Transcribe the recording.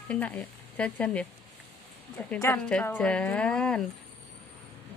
Enak ya, jajan ya. Pinter jajan.